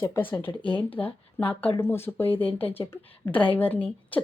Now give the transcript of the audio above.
చెప్పేసి అంటాడు. ఏంట్రా నా కళ్ళు మూసిపోయేది ఏంటని చెప్పి డ్రైవర్ని.